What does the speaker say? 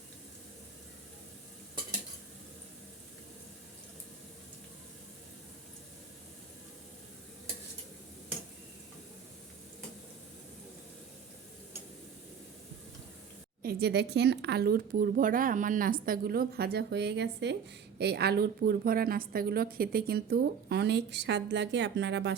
এই যে দেখেন আলুর পুর ভরা আমার নাস্তাগুলো ভাজা হয়ে গেছে। এই আলুর পুর ভরা নাস্তাগুলো খেতে কিন্তু অনেক স্বাদ লাগে। আপনারা।